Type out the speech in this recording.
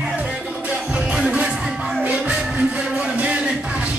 On the Western, watermelon.